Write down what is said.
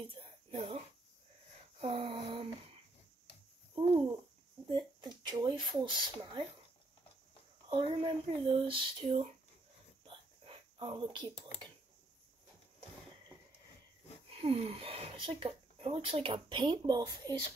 That? No. Ooh, the joyful smile. I'll remember those two, but I'll keep looking. It looks like a paintball face.